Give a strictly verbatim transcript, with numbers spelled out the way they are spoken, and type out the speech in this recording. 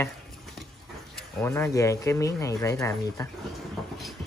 Ủa nó về cái miếng này để làm gì ta?